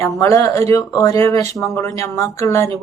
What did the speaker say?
നമ്മൾ ഒരു ഓരോ വിഷമങ്ങളും നമ്മൾക്കുള്ള.